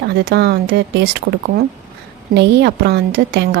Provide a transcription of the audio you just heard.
அதுதான் வந்து டேஸ்ட் கொடுக்கும். நெய் அப்புறம் வந்து தேங்காய்.